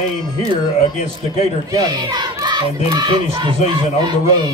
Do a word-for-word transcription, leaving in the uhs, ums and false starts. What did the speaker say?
Game here against Decatur County and then finish the season on the road.